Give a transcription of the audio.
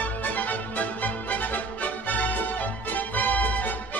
(no speech)